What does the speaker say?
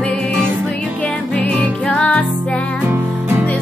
Place where you can make your stand.